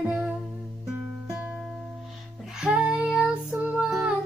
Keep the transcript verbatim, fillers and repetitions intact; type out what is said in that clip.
Berhayal semua.